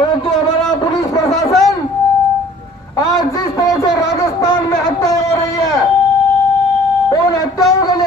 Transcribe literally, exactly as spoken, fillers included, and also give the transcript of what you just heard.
परंतु हमारा पुलिस प्रशासन आज जिस तरह से राजस्थान में हत्या हो रही है, उन हत्याओं के लिए।